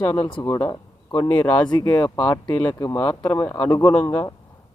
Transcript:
Channels కూడా కొన్ని రాజకీయ పార్టీలకు మాత్రమే అనుగుణంగా.